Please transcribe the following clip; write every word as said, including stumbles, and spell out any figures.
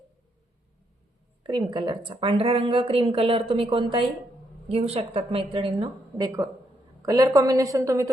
Cream कलरचा. पांढरा रंग, क्रीम कलर तुम्ही कोणताही घेऊ शकतात मैत्रिणींनो. Deco colour combination तुम्ही.